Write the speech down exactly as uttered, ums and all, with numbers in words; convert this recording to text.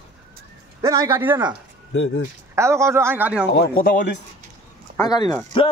দে না, আমি কাটি দে না। দে দে। এত কষ্ট, আমি কাটি না। আমার কথা বলিস। আমি কাটি না।